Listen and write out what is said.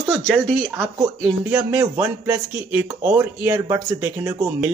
दोस्तों जल्द ही आपको इंडिया में वन प्लस की एक और ईयरबड्स देखने को मिलने।